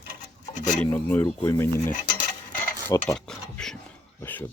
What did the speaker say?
Блін, одною рукою мені не. Отак, в общем. Ось.